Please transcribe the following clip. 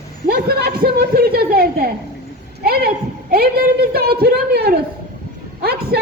Nasıl akşam oturacağız evde? Evet, evlerimizde oturamıyoruz. Akşam.